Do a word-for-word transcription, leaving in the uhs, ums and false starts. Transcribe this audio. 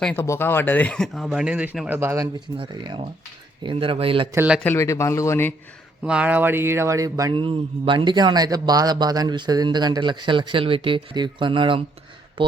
ఇంత బొకా పడ్డది. ఆ బండిని చూసినా కూడా బాధ అనిపించింది. అరే ఏమో ఏందిరా భయ్, లక్షలు లక్షలు పెట్టి బండ్లు కొని వాడవాడి ఈడవాడి బండి బండికి ఏమన్నా అయితే బాధ బాధ అనిపిస్తుంది. ఎందుకంటే లక్షలు లక్షలు పెట్టి కొనడం. పో.